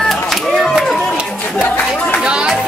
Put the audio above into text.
Chair of the committee.